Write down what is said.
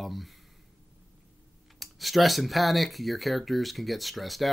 Stress and panic. Your characters can get stressed